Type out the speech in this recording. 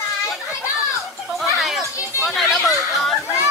Con này nó bự con.